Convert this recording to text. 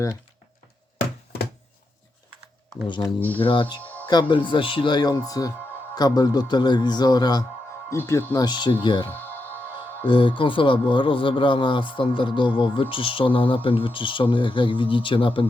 Można nim grać. Kabel zasilający, kabel do telewizora i 15 gier. Konsola była rozebrana standardowo, wyczyszczona, napęd wyczyszczony, jak widzicie, napęd.